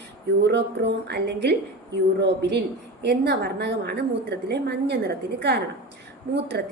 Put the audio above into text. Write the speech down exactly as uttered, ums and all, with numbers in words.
Urochrome അല്ലെങ്കിൽ യൂറോബിലിൻ എന്ന വർണ്ണകമാണ് മൂത്രത്തിലെ മഞ്ഞ നിറത്തിന് കാരണം. മൂത്രത്തിൽ.